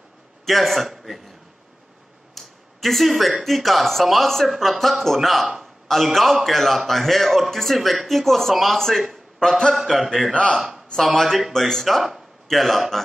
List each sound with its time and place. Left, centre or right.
0.5 s a man's voice: centre
2.3 s a man's voice: centre
9.8 s a man's voice: centre